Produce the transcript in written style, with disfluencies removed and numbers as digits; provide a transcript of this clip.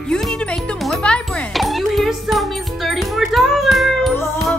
You need to make them more vibrant. New hairstyle means $30 more.